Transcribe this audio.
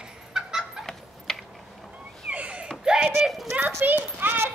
There's nothing.